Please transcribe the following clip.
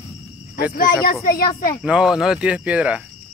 Vete, sapo. Espera, yo sé, yo sé. No, no le tires piedra.